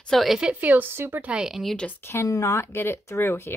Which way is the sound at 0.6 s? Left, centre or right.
Right.